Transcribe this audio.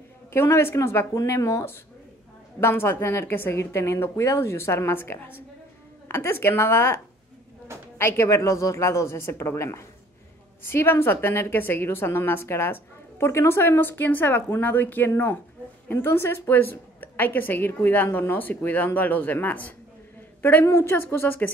Que una vez que nos vacunemos, vamos a tener que seguir teniendo cuidados y usar máscaras. Antes que nada, hay que ver los dos lados de ese problema. Sí vamos a tener que seguir usando máscaras porque no sabemos quién se ha vacunado y quién no. Entonces, pues, hay que seguir cuidándonos y cuidando a los demás. Pero hay muchas cosas que